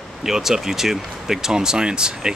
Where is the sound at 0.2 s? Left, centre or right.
Centre.